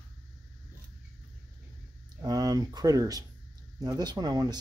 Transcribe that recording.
Critters. Now this one I wanted to